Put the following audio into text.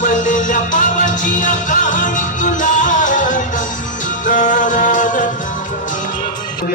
मरलेल्या बाबाची या कहाणी तुला. ना, ना, ना, ना.